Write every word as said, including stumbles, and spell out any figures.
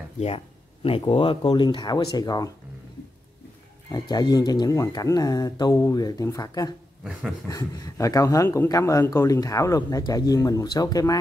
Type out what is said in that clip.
Dạ, này của cô Liên Thảo ở Sài Gòn. À, trợ duyên cho những hoàn cảnh tu rồi niệm Phật á. Rồi Cao Hớn cũng cảm ơn cô Liên Thảo luôn đã trợ duyên mình một số cái máy.